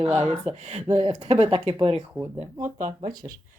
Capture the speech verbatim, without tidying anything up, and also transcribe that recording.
Називається. Ну, в тебе так і переходить. Отак, бачиш.